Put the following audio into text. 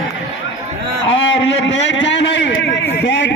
और ये बैठ जाए भाई, बैठ।